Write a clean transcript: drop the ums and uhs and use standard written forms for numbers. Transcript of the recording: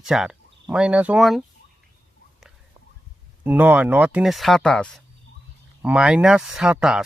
4, -1। 9, 9 3 27, -27।